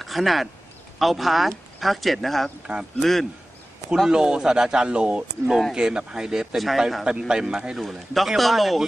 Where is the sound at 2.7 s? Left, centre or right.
Centre.